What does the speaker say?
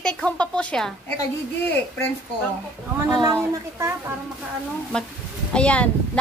Take home pa po siya. Eh, kay Gigi, friends ko. Manalangin na kita para makaano. Ayan.